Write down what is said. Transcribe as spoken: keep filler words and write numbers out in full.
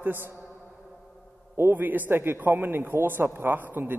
Es, oh, wie ist er gekommen in großer Pracht und in